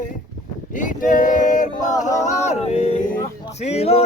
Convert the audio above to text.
ইটের পাহাড়ে ছিল।